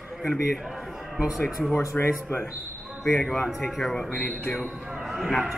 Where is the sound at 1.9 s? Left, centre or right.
Left.